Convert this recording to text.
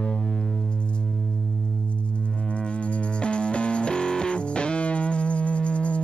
(no speech)